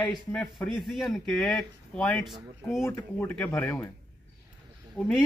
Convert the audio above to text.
इसमें फ्रीजियन के पॉइंट्स कूट कूट के भरे हुए हैं। उम्मीद।